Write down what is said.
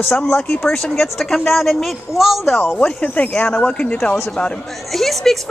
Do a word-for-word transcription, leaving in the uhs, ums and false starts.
Some lucky person gets to come down and meet Waldo. What do you think, Anna? What can you tell us about him? He speaks.